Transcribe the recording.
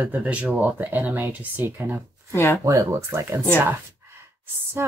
The visual of the anime to see kind of what it looks like and stuff. So.